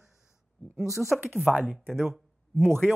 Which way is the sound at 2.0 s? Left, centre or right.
Centre.